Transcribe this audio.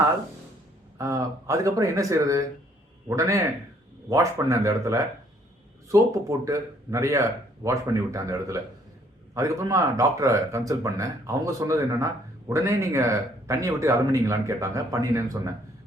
அதுக்கப்புறம் என்ன செய்யறது? உடனே வாஷ் பண்ண அந்த இடத்துல சோப்பு போட்டு நிறைய வாஷ் பண்ணி விட்டேன் அந்த இடத்துல. அதுக்கப்புறமா டாக்டரை கன்சல்ட் பண்ணேன். அவங்க சொன்னது என்னென்னா, உடனே நீங்கள் தண்ணியை விட்டு அலம்பினீங்களான்னு கேட்டாங்க. பண்ணினேன்னு சொன்னேன்.